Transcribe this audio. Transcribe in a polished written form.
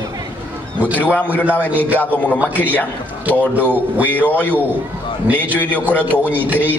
Mũturi wa Mũirũ, nawe nĩ ngatho mũno makĩria, tondũ wĩra ũyũ nĩ njũĩ nĩ ũkoretwo ũnyitĩrĩire.